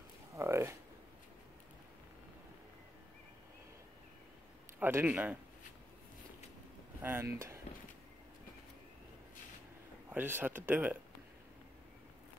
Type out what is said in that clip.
I didn't know. And I just had to do it.